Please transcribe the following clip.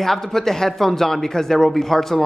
You have to put the headphones on because there will be parts along